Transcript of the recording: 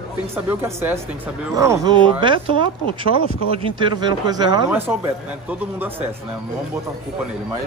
Tem que saber o que acessa, tem que saber o que Não, o Beto lá, pô, o Chola fica lá o dia inteiro vendo coisa errada. Não é só o Beto, né? Todo mundo acessa, né? Não vamos botar a culpa nele, mas...